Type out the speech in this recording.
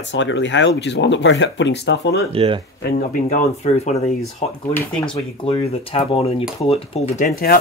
Outside got really hailed, which is why I'm not worried about putting stuff on it. Yeah. And I've been going through with one of these hot glue things where you glue the tab on and you pull it to pull the dent out.